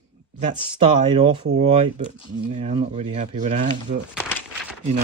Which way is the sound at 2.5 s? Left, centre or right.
Centre.